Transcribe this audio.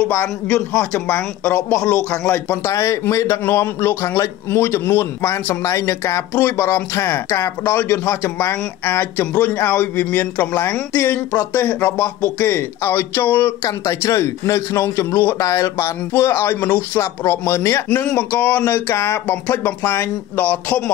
បានយន្តហោះចម្បាំងរបស់លោកខាងលិច។ ប៉ុន្តែមេដឹកនាំលោកខាងលិចមួយចំនួនបានសម្ដែងនូវការព្រួយបារម្ភថា ការផ្ដល់យន្តហោះចម្បាំងអាចជំរុញឲ្យវិមានកម្លាំងទាញប្រទេសរបស់ពួកគេឲ្យចូលកាន់តែជ្រៅនៅក្នុងជម្លោះដែលបានធ្វើឲ្យមនុស្សស្លាប់រាប់ម៉ឺននាក់ និងបង្កនូវការបំផ្លិចបំផ្លាញដ៏ធំ។